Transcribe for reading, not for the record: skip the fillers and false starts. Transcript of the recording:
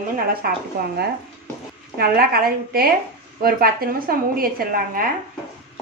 நல்லா சாப்பிட்டுக்குவாங்க. நல்லா கலரி விட்டு ஒரு 10 நிமிஷம் மூடி வச்சிடலாங்க.